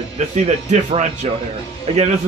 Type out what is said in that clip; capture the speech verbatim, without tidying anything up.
To see the differential here. Again, this is.